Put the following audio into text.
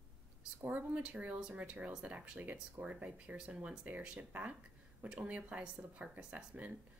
Scorable materials are materials that actually get scored by Pearson once they are shipped back, which only applies to the PARCC assessment.